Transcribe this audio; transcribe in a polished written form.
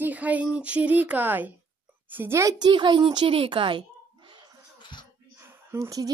Тихо и не чирикай. Сидеть тихо и не чирикай. Сиди.